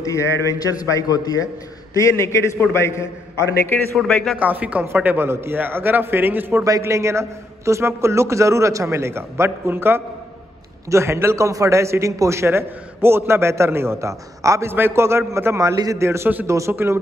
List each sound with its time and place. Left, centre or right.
0.0 s a man's voice: left
0.6 s a man's voice: left
2.0 s a man's voice: left
4.1 s a man's voice: centre
4.4 s a man's voice: right
6.8 s a man's voice: right
10.9 s a man's voice: right
14.7 s a man's voice: right
16.0 s a man's voice: right
16.7 s a man's voice: right